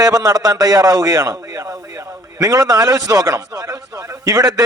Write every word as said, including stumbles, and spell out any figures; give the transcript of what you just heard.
നടത്താൻ തയ്യാറാവുകയാണ്. നിങ്ങളൊന്ന് ആലോചിച്ച് നോക്കണം. ഇവിടെ.